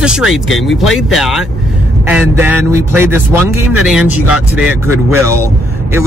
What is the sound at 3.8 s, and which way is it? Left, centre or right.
Speech, centre.